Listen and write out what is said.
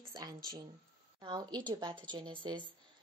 And gene. Now, etiopathogenesis.